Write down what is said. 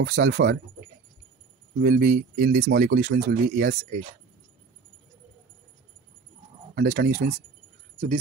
Of sulfur will be in this molecule, students, will be S8. Understanding, students? So this